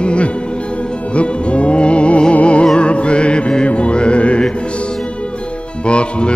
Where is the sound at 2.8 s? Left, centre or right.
Left.